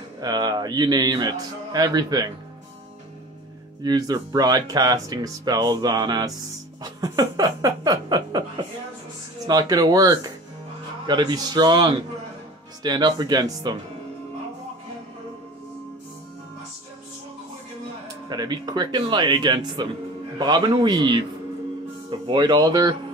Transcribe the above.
You name it. Everything. Use their broadcasting spells on us. It's not gonna work. Gotta be strong. Stand up against them. Gotta be quick and light against them. Bob and weave. Avoid all their